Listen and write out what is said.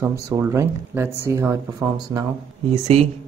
Some soldering. Let's see how it performs now. You see,